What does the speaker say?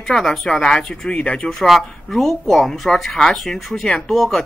这儿的需要大家去注意的，就是说，如果我们说查询出现多个。